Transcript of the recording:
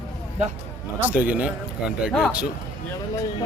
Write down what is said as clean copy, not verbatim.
నచ్చితే గిన కాంటాక్ట్ చేయొచ్చు.